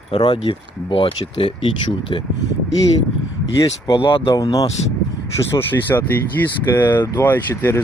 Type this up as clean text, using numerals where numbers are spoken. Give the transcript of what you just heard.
Раді бачити і чути. І є Паллада у нас 660 диск, 2,4.